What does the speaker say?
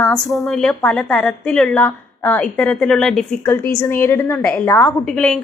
Class റൂമിൽ പല തരത്തിലുള്ള ഇത്തരത്തിലുള്ള ഡിഫിക്കൽട്ടീസ് നേരിടുന്നുണ്ട്. എല്ലാ കുട്ടികളെയും.